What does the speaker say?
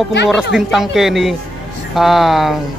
Pung oras dintang keni,